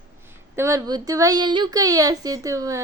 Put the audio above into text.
তোমার ভুতু ভাইয়া লুকাই আছে তোমার।